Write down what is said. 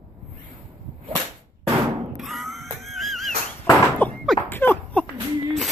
Oh my God.